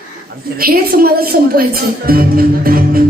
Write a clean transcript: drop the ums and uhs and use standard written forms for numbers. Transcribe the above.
हेच मला संपवायचं.